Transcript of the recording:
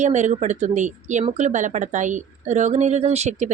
మెరుగుపడుతుంది, ఎముకలు బలపడతాయి, రోగనిరోధక శక్తి.